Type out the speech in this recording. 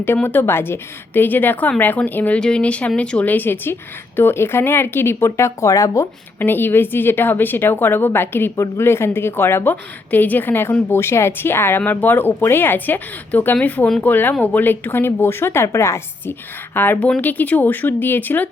মতো বাজে। তো এই যে দেখো আমরা এখন এমএল জৈনের সামনে চলে এসেছি। তো এখানে আর কি রিপোর্টটা করাবো, মানে ইউএসজি যেটা হবে সেটাও করাবো, বাকি রিপোর্টগুলো এখান থেকে করাবো। তো এই যে এখানে এখন বসে আছি, আর আমার বর ওপরেই আছে। তো ওকে আমি ফোন করলাম, ও বললো একটুখানি বসো তারপরে আসছি। আর বোনকে কিছু ওষুধ দিয়েছিল।